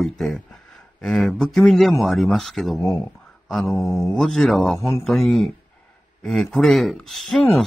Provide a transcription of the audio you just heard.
いて、不気味でもありますけども、ゴジラは本当に、これ、真の